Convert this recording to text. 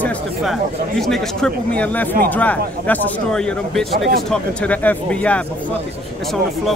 Testify. These niggas crippled me and left me dry. That's the story of them bitch niggas talking to the FBI. But fuck it, it's on the floor.